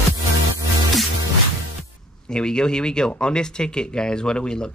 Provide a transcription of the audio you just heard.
Here we go, here we go. On this ticket, guys, what are we looking